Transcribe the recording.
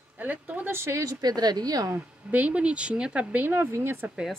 Ela é toda cheia de pedraria, ó. Bem bonitinha, tá bem novinha essa peça.